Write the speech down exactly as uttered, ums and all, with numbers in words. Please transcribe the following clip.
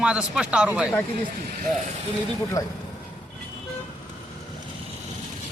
माझा स्पष्ट आरोप आहे. टाकी दिसती, तो निधी कुठला आहे?